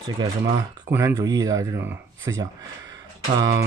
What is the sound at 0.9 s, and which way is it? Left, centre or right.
Speech, centre.